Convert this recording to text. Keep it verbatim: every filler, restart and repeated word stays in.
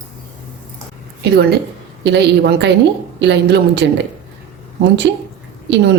ఇదిగోండి, ఇలా ఈ వంకాయని ఇలా ఇందులో ముంచండి. ముంచి ఈ నూనె.